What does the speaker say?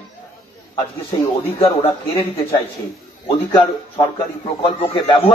আজকে সেই অধিকার ওরা কেড়ে নিতে চাইছে। অধিকার সরকারি প্রকল্পকে ব্যবহার।